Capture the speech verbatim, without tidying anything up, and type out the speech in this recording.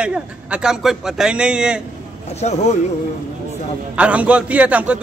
आ काम कोई पता ही नहीं है। अच्छा हो, हो, हो। और हम गलती है तो हमको।